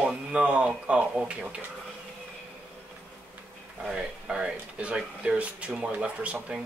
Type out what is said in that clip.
No. Oh, okay, okay. All right, all right. It's like there's two more left or something.